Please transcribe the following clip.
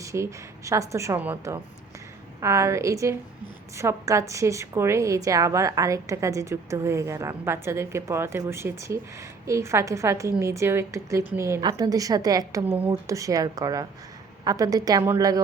স্বাস্থ্যসম্মত। আর এই যে সব কাজ শেষ করে এই যে আবার আরেকটা কাজে যুক্ত হয়ে গেলাম, বাচ্চাদেরকে পড়াতে বসেছি। এই ফাঁকে ফাঁকে নিজেও একটা ক্লিপ নিয়ে আপনাদের সাথে একটা মুহূর্ত শেয়ার করা। আপনাদের কেমন লাগে?